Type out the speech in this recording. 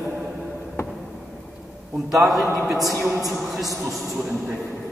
Und darin die Beziehung zu Christus zu entdecken.